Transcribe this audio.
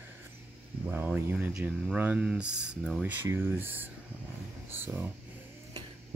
While Unigine runs, no issues. So.